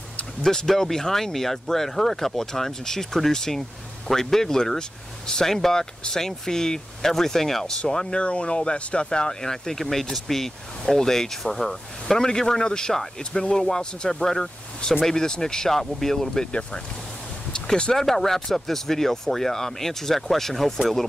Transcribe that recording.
This doe behind me, I've bred her a couple of times, and she's producing great big litters. Same buck, same feed, everything else. So I'm narrowing all that stuff out, and I think it may just be old age for her. But I'm going to give her another shot. It's been a little while since I bred her, so maybe this next shot will be a little bit different. Okay, so that about wraps up this video for you. Answers that question hopefully a little